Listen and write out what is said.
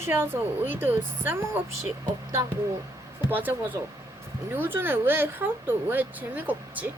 쉬어서 우리도 쓸모없이 없다고. 어, 맞아 맞아. 요즘에 왜 하루도 왜 재미가 없지?